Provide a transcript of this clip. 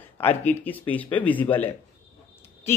Arcade की space पे visible है। ठीक।